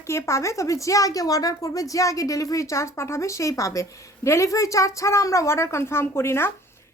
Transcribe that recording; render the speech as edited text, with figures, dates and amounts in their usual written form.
কে পাবে, তবে যে আগে অর্ডার করবে, যে আগে ডেলিভারি চার্জ পাঠাবে সেই পাবে। ডেলিভারি চার্জ ছাড়া আমরা অর্ডার কনফার্ম করি না।